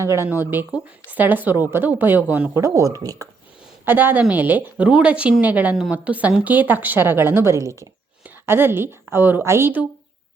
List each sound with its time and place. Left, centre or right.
0.0 s speech: right
0.3 s a woman's voice: right
2.6 s speech: right
3.8 s a woman's voice: right
8.4 s a woman's voice: right